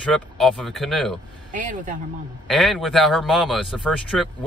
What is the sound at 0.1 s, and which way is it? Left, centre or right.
Speech, centre.